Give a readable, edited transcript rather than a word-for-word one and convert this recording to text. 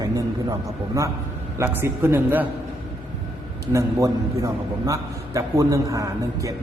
ให้ 1 พี่น้องครับผมเนาะ หลัก 10 คือ 1 เด้อ 1 บนพี่น้องครับผมเนาะ จับคู่ 15 17